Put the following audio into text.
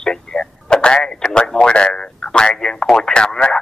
សេងគ្នា។ ប៉ុន្តែចំណុចមួយដែលខ្មែរយើងគួរចាំណា។